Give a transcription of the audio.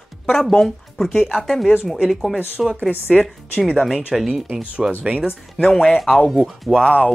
para bom, porque até mesmo ele começou a crescer timidamente ali em suas vendas. Não é algo uau,